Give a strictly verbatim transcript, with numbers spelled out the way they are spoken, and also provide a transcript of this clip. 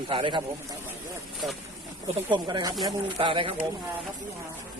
ถ่ายเลยครับผม ครับก็ต้องก้มก็ได้ครับแม่มึงตาได้ครับผม